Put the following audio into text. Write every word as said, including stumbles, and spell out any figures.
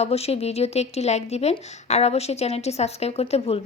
অবশ্যই ভিডিওতে একটি লাইক দিবেন আর অবশ্যই চ্যানেলটি সাবস্ক্রাইব করতে ভুলবেন।